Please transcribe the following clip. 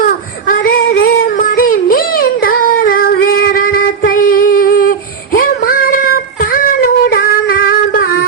અરે રે, મારી નીંદર વેરણ થઈ. હે મારા કાનુડાના.